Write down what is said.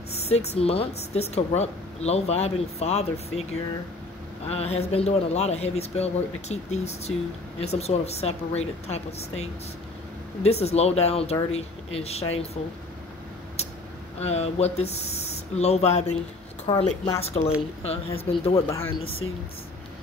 6 months, this corrupt, low-vibing father figure has been doing a lot of heavy spell work to keep these two in some sort of separated type of states. This is low down, dirty, and shameful. What this low vibing karmic masculine has been doing behind the scenes.